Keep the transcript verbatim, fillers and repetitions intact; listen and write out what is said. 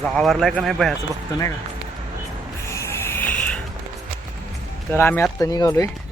आवरलाय का नाही भयाचं बघतो नाही का. तर आम्ही आत्ता निघालोय.